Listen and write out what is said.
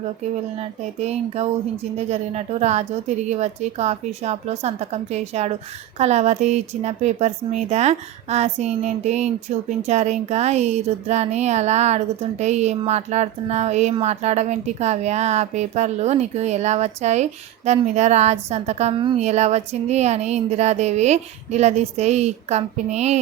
లోకి వెళ్ళినట్టయితే ఇంకా ఊహించిందే జరిగినట్టు రాజు తిరిగి వచ్చి కాఫీ షాప్లో సంతకం చేశాడు. కళావతి ఇచ్చిన పేపర్స్ మీద ఆ సీన్ ఏంటి చూపించారు. ఇంకా ఈ రుద్రాని అలా అడుగుతుంటే ఏం మాట్లాడుతున్నావు, ఏం మాట్లాడవేంటి కావ్య, ఆ పేపర్లు నీకు ఎలా వచ్చాయి, దాని మీద రాజు సంతకం ఎలా వచ్చింది అని ఇందిరాదేవి నిలదీస్తే ఈ కంపెనీ.